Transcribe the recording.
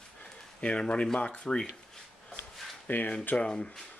And I'm running Mach 3. And